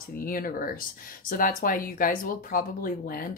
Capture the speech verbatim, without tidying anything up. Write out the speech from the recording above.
To the universe. So that's why you guys will probably land